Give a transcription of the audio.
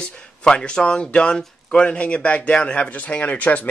Find your song, done. Go ahead and hang it back down and have it just hang on your chest.